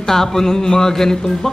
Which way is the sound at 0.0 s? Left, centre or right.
Centre.